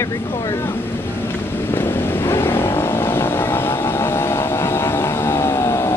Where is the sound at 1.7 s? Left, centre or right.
Left.